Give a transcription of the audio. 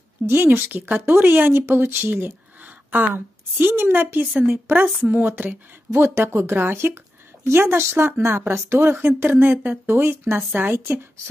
денежки, которые они получили, а синим написаны просмотры. Вот такой график я нашла на просторах интернета, то есть на сайте.